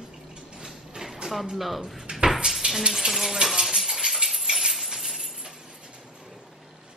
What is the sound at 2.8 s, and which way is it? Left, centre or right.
Speech, centre.